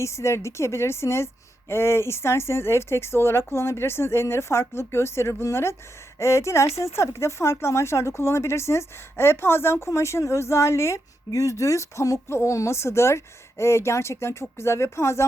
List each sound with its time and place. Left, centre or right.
0.0 s speech: left